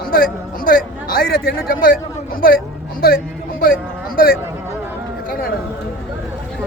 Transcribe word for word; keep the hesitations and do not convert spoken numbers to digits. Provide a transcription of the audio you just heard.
അമ്പത് അമ്പത് ആയിരത്തി എണ്ണൂറ്റമ്പത് അമ്പത് അമ്പത് അമ്പത് അമ്പത്. എത്ര?